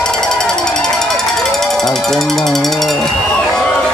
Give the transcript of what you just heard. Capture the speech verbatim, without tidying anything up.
Up and down.